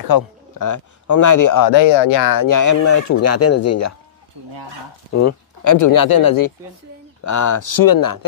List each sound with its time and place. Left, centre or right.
0.0 s speech: left
1.7 s speech: left
5.1 s speech: left